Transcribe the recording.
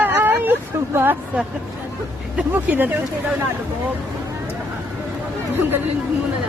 Ay, sumasa. Tamo kinat. Daw nalubog. Yung galing mo na.